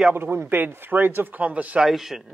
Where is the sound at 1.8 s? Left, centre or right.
Centre.